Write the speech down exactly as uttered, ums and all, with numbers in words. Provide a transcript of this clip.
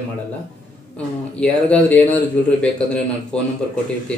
ಮಾಡಲ್ಲ. ಯಾರಿಗಾದ್ರೂ ಏನಾದರೂ ಜ್ಯುವೆಲ್ರಿ ಬೇಕಂದರೆ ನಾನು ಫೋನ್ ನಂಬರ್ ಕೊಟ್ಟಿರ್ತೀನಿ.